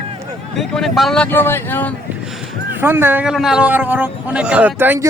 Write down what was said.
দেখে অনেক ভালো লাগলো ভাই। এখন সন্ধ্যা হয়ে গেল না, আরো আরো অনেক। Thank you.